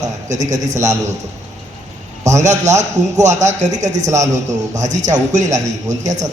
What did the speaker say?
कधी कधीच लाल होतो. भांगातला कुंकू आता कधी कधीच लाल होतो. भाजीच्या उकळीलाही होंदक्याचा.